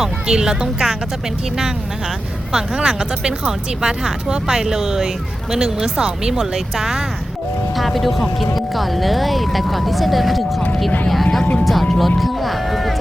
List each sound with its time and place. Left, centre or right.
0.0 s speech: centre
2.5 s speech: centre
7.8 s speech: centre